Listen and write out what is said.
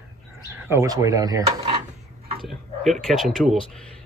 Oh, it's way down here. Get catching tools.